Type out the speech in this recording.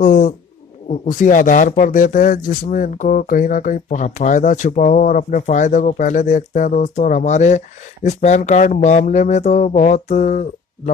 उसी आधार पर देते हैं जिसमें इनको कहीं ना कहीं फ़ायदा छुपा हो, और अपने फ़ायदे को पहले देखते हैं दोस्तों। और हमारे इस पैन कार्ड मामले में तो बहुत।